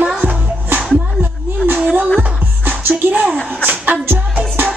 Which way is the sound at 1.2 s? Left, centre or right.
Right.